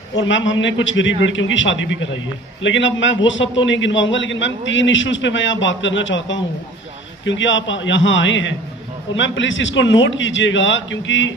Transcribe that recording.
और मैम हमने कुछ गरीब लड़कियों की शादी भी कराई है। लेकिन अब मैं वो सब तो नहीं गिनवाऊंगा, लेकिन मैम 3 इश्यूज़ पे मैं यहाँ बात करना चाहता हूँ, क्योंकि आप यहाँ आए हैं। और मैम प्लीज़ इसको नोट कीजिएगा, क्योंकि।